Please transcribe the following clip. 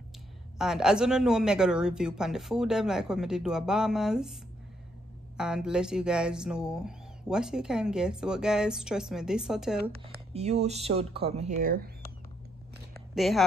And as you don't know, I got a review on the food them like what I did do Bahamas and let you guys know what you can get. But guys, trust me, this hotel, you should come here. They have